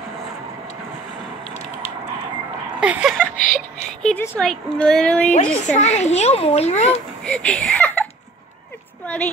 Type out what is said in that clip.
He just like literally What are you trying to heal, Moira? It's funny.